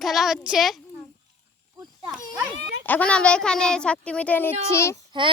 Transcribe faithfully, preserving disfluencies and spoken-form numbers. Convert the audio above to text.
খেলা হচ্ছে। এখন আমরা এখানে শাস্তি মিটিয়ে নিচ্ছি।